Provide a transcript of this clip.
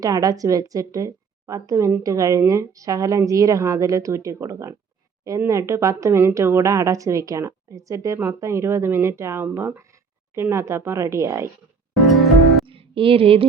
അടച്ച് വെച്ചിട്ട് 10 മിനിറ്റ് കഴിഞ്ഞ് ശകലം ജീരകം അതിൽ തൂറ്റി കൊടുക്കണം. എന്നിട്ട് 10 മിനിറ്റ് കൂടെ അടച്ച് വെക്കണം. വെച്ചിട്ട് മൊത്തം 20 മിനിറ്റ് ആകുമ്പം കിണ്ണത്തപ്പം റെഡിയായി. ഈ രീതി.